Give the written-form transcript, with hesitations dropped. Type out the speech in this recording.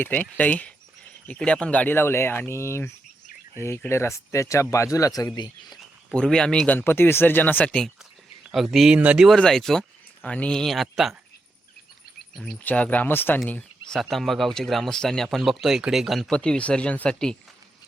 इथे इकडे आपण गाडी लावली आहे आणि हे इकडे रस्त्याच्या बाजूलाच अगदी. पूर्वी आम्ही गणपती विसर्जनासाठी अगदी नदीवर जायचो आणि आत्ता आमच्या ग्रामस्थांनी, सातांबा गावच्या ग्रामस्थांनी आपण बघतो इकडे गणपती विसर्जनसाठी.